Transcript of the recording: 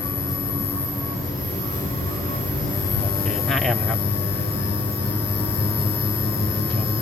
โอเค 5 แอมป์ครับ